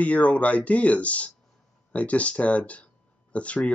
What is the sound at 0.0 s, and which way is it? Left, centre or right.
Speech, left.